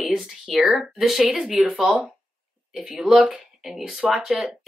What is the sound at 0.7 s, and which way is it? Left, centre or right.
Speech, centre.